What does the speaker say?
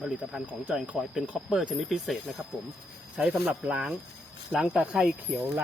ผลิตภัณฑ์ของจอยคอยเป็น copper ชนิดพิเศษนะครับผมใช้สำหรับล้างตะไคร่เขียว